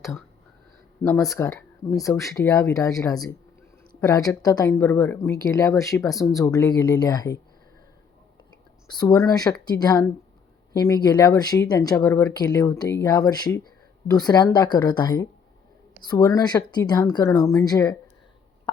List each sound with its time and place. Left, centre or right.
1.0 s speech: centre
8.9 s speech: centre